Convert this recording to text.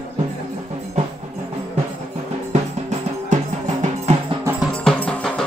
(no speech)